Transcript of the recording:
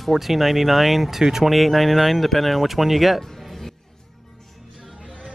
$14.99 to $28.99, depending on which one you get.